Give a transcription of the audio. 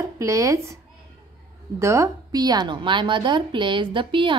Plays the piano. My mother plays the piano.